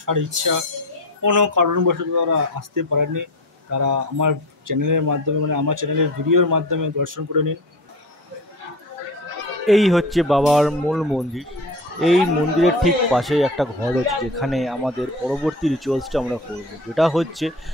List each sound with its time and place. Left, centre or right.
0.0 s speech: right
9.7 s speech: centre